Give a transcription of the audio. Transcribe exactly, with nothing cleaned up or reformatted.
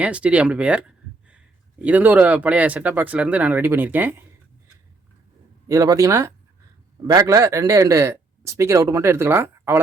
Stereo amplifier இது வந்து ஒரு பழைய செட்டப் பாக்ஸ்லேருந்து நான் ரெடி பண்ணியிருக்கேன். இதில் பார்த்தீங்கன்னா பேக்கில் ரெண்டே ரெண்டு ஸ்பீக்கர் அவுட்டு மட்டும் எடுத்துக்கலாம், அவ்வளோ.